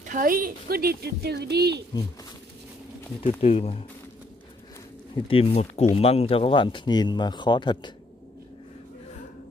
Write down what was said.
Thấy, cứ đi từ từ đi. Ừ. Đi từ từ mà. Đi tìm một củ măng cho các bạn nhìn mà khó thật.